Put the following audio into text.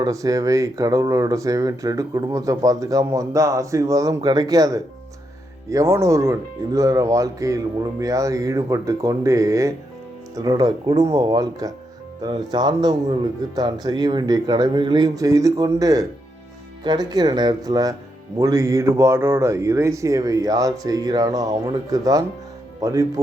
சேவை, கடவுளோட சேவைன்னு சொல்லிட்டு குடும்பத்தை பார்த்துக்காம வந்தால் ஆசீர்வாதம் கிடைக்காது. எவன் ஒருவன் இல்லற வாழ்க்கையில் முழுமையாக ஈடுபட்டு கொண்டே தன்னோட குடும்ப வாழ்க்கை, தன்னை சார்ந்தவங்களுக்கு தான் செய்ய வேண்டிய கடமைகளையும் செய்து கொண்டு கிடைக்கிற நேரத்தில் முழு ஈடுபாடோட இறை சேவை யார் செய்கிறானோ அவனுக்கு தான் பரிபூர்ண.